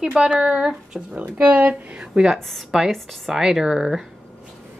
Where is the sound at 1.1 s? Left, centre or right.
Right.